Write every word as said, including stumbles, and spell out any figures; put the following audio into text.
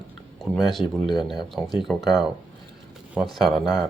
คุณแม่ชีบุญเรือนนะครับสองสี่เก้าเก้า วัดสารนาถ